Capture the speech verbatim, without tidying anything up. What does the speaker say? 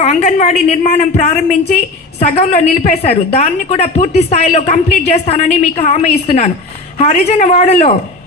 అంగన్వాడీ నిర్మాణం ప్రారంభించి సగంలో నిలిపేశారు. దాన్ని కూడా పూర్తి స్థాయిలో కంప్లీట్ చేస్తానని మీకు హామీ ఇస్తున్నాను. హరిజన వాడలో.